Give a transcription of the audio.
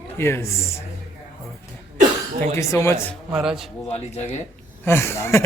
Yes, thank you so much Maharaj. वो वाली जगह।